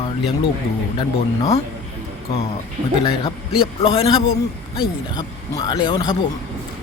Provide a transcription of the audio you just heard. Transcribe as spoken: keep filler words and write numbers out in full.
เลี้ยงลูกอยู่ด้านบนเนาะ ก็ไม่เป็นไรนะครับ เรียบร้อยนะครับผมนี่นะครับมาแล้วนะครับผม